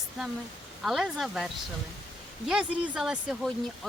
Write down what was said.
Але завершили. Я зрізала сьогодні.